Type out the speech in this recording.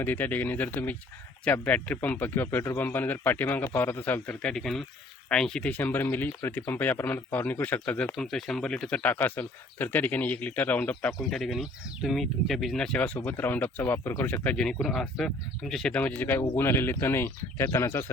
त्या ठिकाणी जर तुम्ही त्या बॅटरी पंप किंवा पेट्रोल पंपाने जर पाठीमागं फवारत असाल तर त्या ठिकाणी 80 ते 100 मिली प्रतिपंप या प्रमाणात फवारणी करू शकता. जर तुमचं 100 लिटरचा टाका असेल तर त्या ठिकाणी 1 लिटर राऊंडअप टाकून त्या ठिकाणी तुम्ही तुमच्या बीजनाशकासोबत राऊंडअपचा वापर करू शकता, जेणेकरून असं तुमच्या शेतामध्ये जे काही उगून आलेले तण आहे त्या तणाचा.